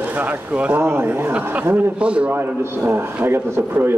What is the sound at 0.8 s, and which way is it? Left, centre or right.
A man's voice, right.